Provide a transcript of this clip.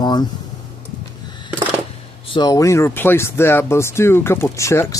On. So we need to replace that, but let's do a couple checks.